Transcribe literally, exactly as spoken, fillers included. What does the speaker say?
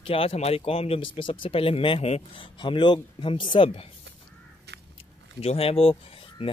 वाक़यात हमारी कौम, जो इसमें सबसे पहले मैं हूँ, हम लोग, हम सब जो हैं वो।